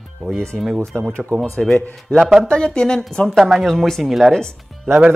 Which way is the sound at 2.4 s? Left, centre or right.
Centre.